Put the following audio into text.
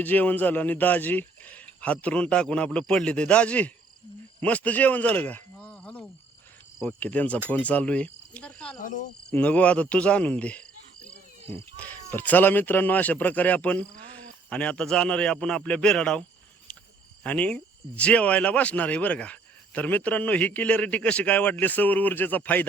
जेवण झालं आणि दाजी हातरून टाकून आपलं पडले ते. दाजी, मस्त जेवण झालं का? हॅलो. ओके, त्यांचा फोन चालू आहे. हॅलो. नको, आता तुझं आणून दे. तर चला मित्रांनो, अशा प्रकारे आपण आणि आता जाणार आहे आपण आपल्या बेराडाव आणि जेवायला बसणार आहे बरं का. तर मित्रांनो, ही क्लिअरिटी कशी काय वाटली, सौर ऊर्जेचा फायदा.